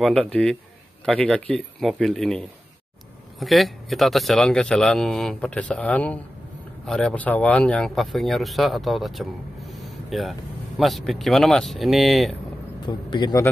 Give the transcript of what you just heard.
Enggak di kaki-kaki mobil ini. Oke, kita tes jalan ke jalan pedesaan, area persawahan yang pavingnya rusak atau tajam. Ya, Mas, gimana Mas? Ini bikin konten.